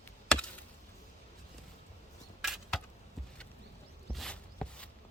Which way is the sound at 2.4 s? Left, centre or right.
Centre.